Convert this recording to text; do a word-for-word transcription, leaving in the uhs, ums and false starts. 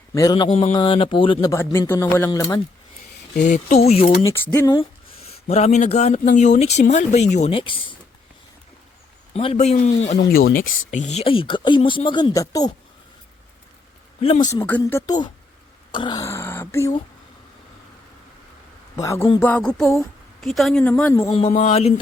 Meron akong mga napulot na badminton na walang laman. Eto, Yonex din oh. Marami naghahanap ng Yonex. Si mahal ba yung Yonex? Mahal ba yung anong Yonex? Ay, ay, ay, mas maganda to. Wala, mas maganda to. Grabe oh. Bagong bago pa oh. Kita nyo naman, mukhang mamahalin.